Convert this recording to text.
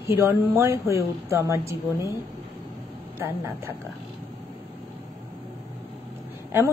হিরণ্ময় হয়ে উঠত আমার জীবনে তার না থাকা। এমন।